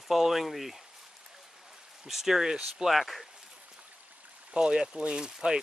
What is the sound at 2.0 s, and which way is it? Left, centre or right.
Speech, centre.